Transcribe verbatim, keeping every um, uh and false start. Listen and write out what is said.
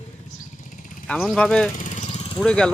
এমনভাবে পুড়ে গেল।